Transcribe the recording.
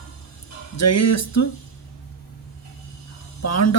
జయస్తు.